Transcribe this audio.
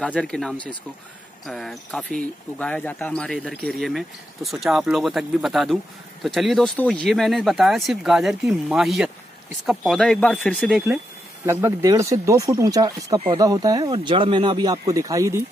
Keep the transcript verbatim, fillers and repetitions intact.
गाजर के नाम से इसको काफ़ी उगाया जाता है हमारे इधर के एरिए में, तो सोचा आप लोगों तक भी बता दूं। तो चलिए दोस्तों, ये मैंने बताया सिर्फ गाजर की माहियत। इसका पौधा एक बार फिर से देख लें, लगभग डेढ़ से दो फुट ऊंचा इसका पौधा होता है और जड़ मैंने अभी आपको दिखाई दी।